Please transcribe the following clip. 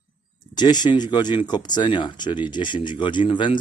10 godzin kopcenia, czyli 10 godzin wędzenia.